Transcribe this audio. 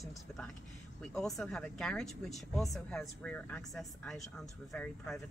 Into the back. We also have a garage which also has rear access out onto a very private